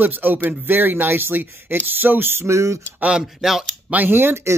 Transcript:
Flips open very nicely. It's so smooth. Now, my hand is